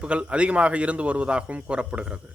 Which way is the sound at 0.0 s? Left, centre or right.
Right.